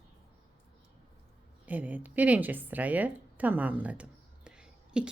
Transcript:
Evet, birinci sırayı tamamladım.